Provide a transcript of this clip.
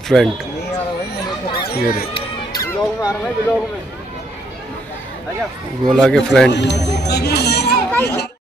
Front, ये रे गोला के फ्रंट।